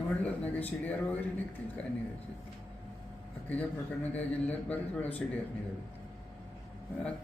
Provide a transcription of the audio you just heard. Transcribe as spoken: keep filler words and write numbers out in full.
म्हटलं ना की C D R वगैरे निघतील, काय निघायचे. बाकीच्या प्रकरणात या जिल्ह्यात बऱ्याच वेळा C D R निघाले.